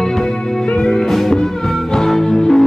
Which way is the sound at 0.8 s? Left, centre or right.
Centre.